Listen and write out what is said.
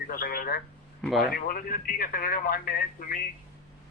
तिला सगळं काय. आणि बोलत तिला ठीक आहे, सगळं मान्य आहे तुम्ही.